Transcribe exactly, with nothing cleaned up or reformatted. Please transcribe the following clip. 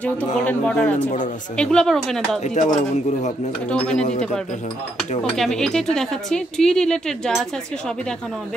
যেহেতু golden border আছে, এগুলো আবার ওভেনে দাও, এটা আবার ওভেন করে আপনার এটা ওভেনে দিতে পারবেন। ওকে, আমি এটা একটু দেখাচ্ছি। টি রিলেটেড যা আছে আজকে সবই দেখানো হবে।